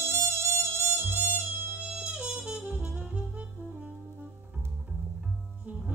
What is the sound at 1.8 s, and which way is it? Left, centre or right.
Music, centre.